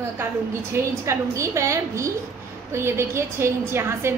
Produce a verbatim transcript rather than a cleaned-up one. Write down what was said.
का लूँगी, छः इंच का लूँगी मैं भी। तो ये देखिए छः इंच यहाँ से।